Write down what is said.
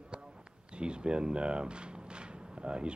He's been